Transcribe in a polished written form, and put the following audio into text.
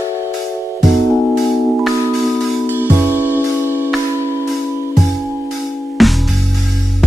(no speech)